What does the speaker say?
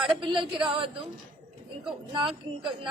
ఆడపిల్లలకి రావద్దు. ఇంకో నాకు ఇంకా.